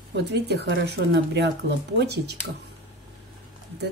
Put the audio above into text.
Вот видите, хорошо набрякла почечка. Вот.